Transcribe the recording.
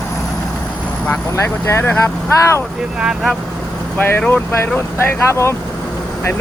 ฝากกดไลค์กดแชร์ด้วยครับอ้าวทีมงานครับ วัยรุ่นวัยรุ่นเต้ครับผม